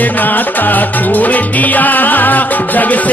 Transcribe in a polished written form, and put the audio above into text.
नाता तोड़ दिया, जग से।